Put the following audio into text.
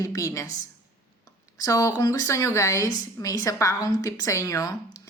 Pilipinas. So, kung gusto nyo guys, may isa pa akong tip sa inyo.